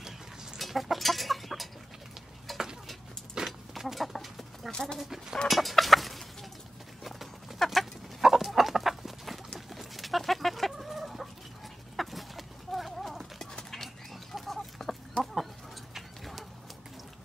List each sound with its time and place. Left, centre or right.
0.6 s chicken: centre
2.5 s a sound: centre
3.4 s chicken: centre
4.6 s a sound: centre
4.9 s speech: centre
5.5 s chicken: centre
7.0 s clip-clop: centre
8.2 s chicken: centre
15.9 s a sound: centre